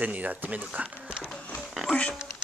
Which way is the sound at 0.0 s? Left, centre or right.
Right.